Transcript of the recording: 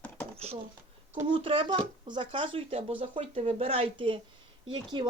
Так що, кому треба, заказуйте або заходьте, вибирайте, які.